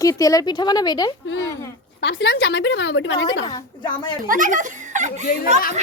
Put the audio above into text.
কি তেলের পিঠা বানাবে এটা? ভাবছিলাম জামাই পিঠা বানাবো, একটু বানাই দেবা? জামাই।